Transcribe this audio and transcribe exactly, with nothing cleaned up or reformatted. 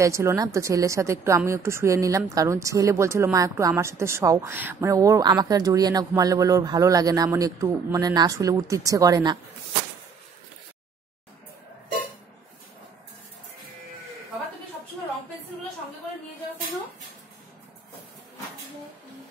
চাইছিল না, তো ছেলের সাথে একটু আমি একটু শুয়ে নিলাম, কারণ ছেলে বলছিল মা একটু আমার সাথে শোও, মানে ওর আমাকে আর জড়িয়ে না ঘুমালে বলে ওর ভালো লাগে না, মানে একটু মানে না শুলে উঠতে ইচ্ছে করে না। বাবা তুমি সবসময় রং পেন্সিল গুলো সঙ্গে করে নিয়ে যাও কেন?